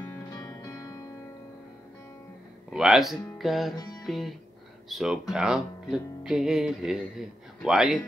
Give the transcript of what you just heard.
Why's it gotta be so complicated? Why you